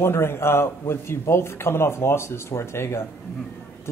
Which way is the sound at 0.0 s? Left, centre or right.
Left.